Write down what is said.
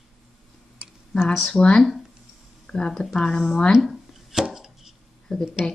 Last one, grab the bottom one, hook it back.